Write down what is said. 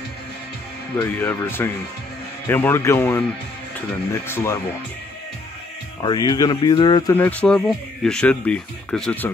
that you ever seen. And we're going to the next level. Are you going to be there at the next level? You should be, because it's a